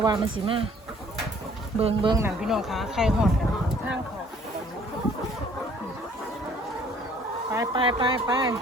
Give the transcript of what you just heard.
ว่ามันสิมา เบิงเบิงนั่นพี่น้องคะไข่หอดกันทางเขา ไปไปไปไป